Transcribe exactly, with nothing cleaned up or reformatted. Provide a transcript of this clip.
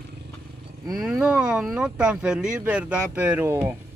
No, no tan feliz, ¿verdad? Pero...